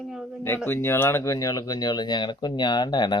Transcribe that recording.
കുഞ്ഞോളാണ്, കുഞ്ഞോള് കുഞ്ഞോള് ഞങ്ങളുടെ കുഞ്ഞാണ്ടാ.